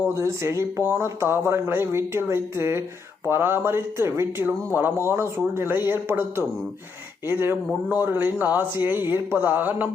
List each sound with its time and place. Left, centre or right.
0.1 s speech: right